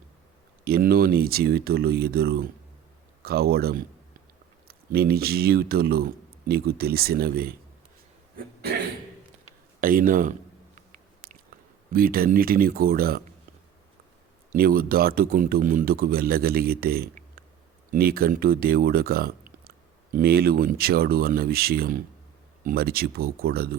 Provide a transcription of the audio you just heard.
ఎన్నో నీ జీవితంలో ఎదురు కావడం నీ నిజ జీవితంలో నీకు తెలిసినవే. అయినా వీటన్నిటినీ కూడా నీవు దాటుకుంటూ ముందుకు వెళ్ళగలిగితే నీకంటూ దేవుడొక మేలు ఉంచాడు అన్న విషయం మరిచిపోకూడదు.